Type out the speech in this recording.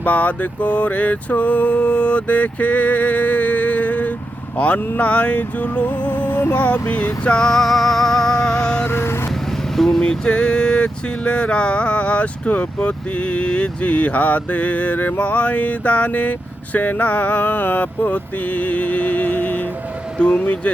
বাদ করেছো দেখে অন্যায় জুলুম অবিচার। তুমি যে ছিলে রাষ্ট্রপতি, জিহাদের ময়দানে সেনাপতি। তুমি যে।